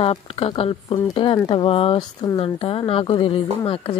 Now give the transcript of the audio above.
సాఫ్ట్గా కలుపుకుంటే అంత బాగా వస్తుందంట. నాకు తెలీదు, మా అక్క.